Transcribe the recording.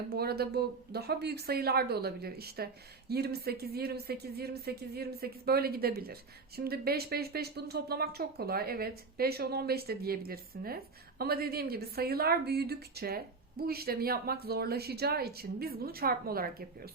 Bu arada bu daha büyük sayılar da olabilir. İşte 28, 28, 28, 28 böyle gidebilir. Şimdi 5, 5, 5 bunu toplamak çok kolay. Evet, 5, 10, 15 de diyebilirsiniz. Ama dediğim gibi sayılar büyüdükçe bu işlemi yapmak zorlaşacağı için biz bunu çarpma olarak yapıyoruz.